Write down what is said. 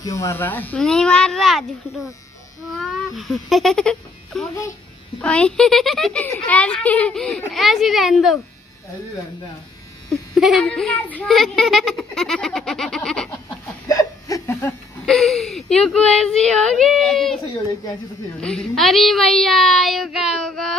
क्यों मार रहा है? नहीं मार रहा, झूठ। हो गई। ऐसी रहने दो। ऐसी रहने दो। ये को ऐसी होगी। कैंची तो सही हो जाएगी, कैंची तो सही हो जाएगी। अरे भैया ये क्या होगा?